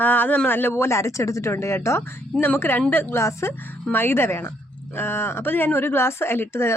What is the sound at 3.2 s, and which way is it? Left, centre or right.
Speech, left.